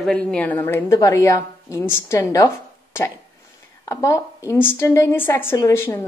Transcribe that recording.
ഇന്റർവെല്ലിനെയാണ് നമ്മൾ എന്ത് പറയുക? Instant of time. അപ്പോൾ ഇൻസ്റ്റന്റേനിയസ് ആക്സലറേഷൻ എന്ന്